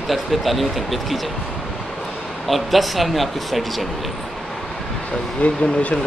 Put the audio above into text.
तर्ज पे तालीम तरबियत की जाए और 10 साल में आपकी सोसाइटी चेंज हो जाएगी। एक जनरेशन।